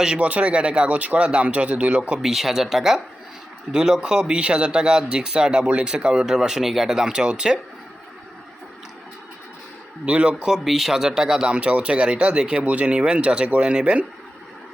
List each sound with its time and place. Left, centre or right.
0.0 s speech: centre
2.2 s speech: centre
10.1 s speech: right
10.4 s speech: centre